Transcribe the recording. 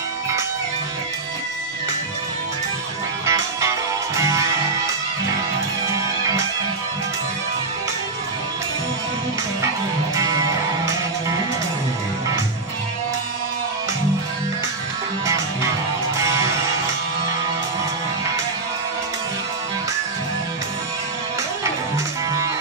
(no speech)